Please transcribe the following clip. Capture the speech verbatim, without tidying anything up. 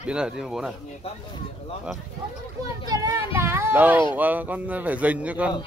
Biến này đi bố này. Vâng. Đâu, con phải dình cho con.